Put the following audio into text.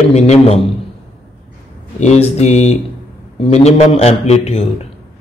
Minimum is the minimum amplitude.